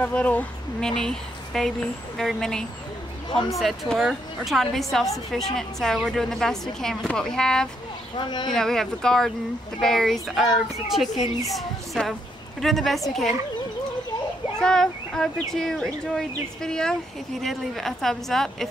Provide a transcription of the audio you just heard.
Our little mini baby, very mini homestead tour. We're trying to be self-sufficient, so we're doing the best we can with what we have. You know, we have the garden, the berries, the herbs, the chickens, so we're doing the best we can. So I hope that you enjoyed this video. If you did, leave it a thumbs up. If